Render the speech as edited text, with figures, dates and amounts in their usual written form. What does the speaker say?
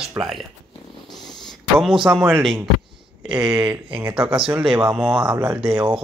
Playa. ¿Cómo usamos el link? En esta ocasión le vamos a hablar de ojo.